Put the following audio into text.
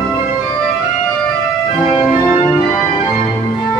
(no speech)